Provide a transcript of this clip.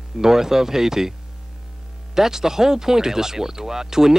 North of Haiti. That's the whole point of this work, to